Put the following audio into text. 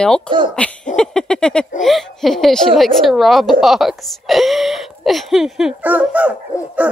Milk. She likes her raw blocks.